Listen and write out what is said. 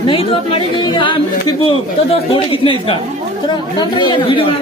नहीं तो आप मारी जाइएगा। तो दोस्तों कितने इसका थोड़ा शांत रहिए ना।